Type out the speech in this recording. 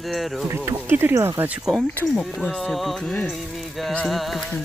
우리 토끼들이 와가지고 엄청 먹고 갔어요, 물을. 그래서 일부러 그냥.